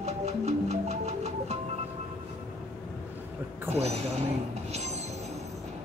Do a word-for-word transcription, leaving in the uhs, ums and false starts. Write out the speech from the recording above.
A quid, I mean.